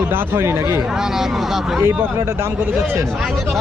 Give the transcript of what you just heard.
দাঁত হয়নি নাকি? এই বকনাটার দাম কত যাচ্ছেন?